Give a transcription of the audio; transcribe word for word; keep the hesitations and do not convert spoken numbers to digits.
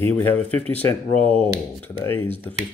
Here we have a fifty cent roll. Today is the